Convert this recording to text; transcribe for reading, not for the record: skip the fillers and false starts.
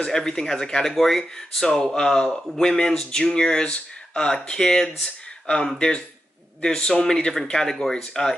Everything has a category. So women's, juniors, kids, there's so many different categories.